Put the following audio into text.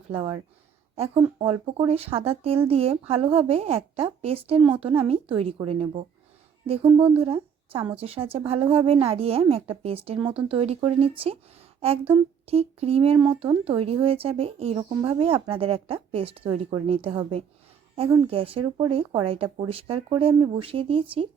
Cornflour. এখন অল্প করে সাদা তেল দিয়ে ভালোভাবে একটা পেস্টের মতন আমি তৈরি করে নেব। দেখুন বন্ধুরা, চামচের সাহায্যে ভালোভাবে নাড়িয়ে আমি একটা পেস্টের মতন তৈরি করে নিচ্ছি। একদম ঠিক ক্রিমের মতন তৈরি হয়ে যাবে, এইরকমভাবে আপনাদের একটা পেস্ট তৈরি করে নিতে হবে। এখন গ্যাসের উপরে কড়াইটা পরিষ্কার করে আমি বসিয়ে দিয়েছি।